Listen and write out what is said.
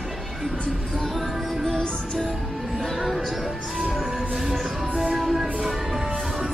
To call this time, I'm just.